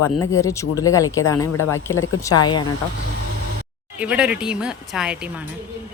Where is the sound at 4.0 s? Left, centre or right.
Centre.